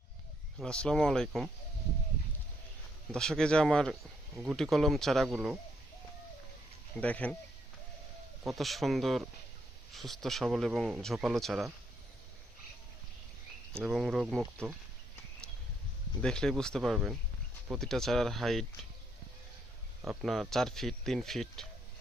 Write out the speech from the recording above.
আসসালামু আলাইকুম দর্শক, এই যে আমার গুটি কলম চারাগুলো দেখেন কত সুন্দর, সুস্থ সবল এবং ঝোপালো চারা এবং রোগমুক্ত। দেখলেই বুঝতে পারবেন প্রতিটা চারার হাইট আপনার 4 ফিট 3 ফিট।